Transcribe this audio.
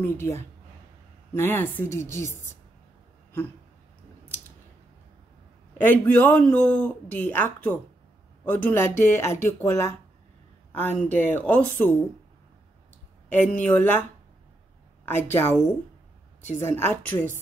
Media na I see the gist. And we all know the actor Odunlade Adekola and also Eniola Ajao. She's an actress.